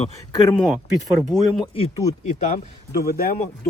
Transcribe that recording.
Кермо підфарбуємо і тут, і там доведемо до.